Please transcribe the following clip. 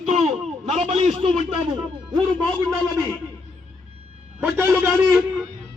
నరబలి ఇస్తూ ఉంటాము ఊరు బాగుండాలని. పొట్టేళ్ళు కానీ.